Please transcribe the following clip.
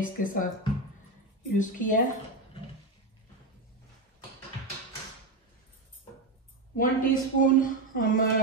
इसके साथ यूज़ किया है। 1 टीस्पून हम।